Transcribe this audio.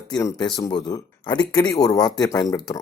பற்றி நம்ம பேசும்போது அடிக்கடி ஒரு வார்த்தையை பயன்படுத்துகிறோம்.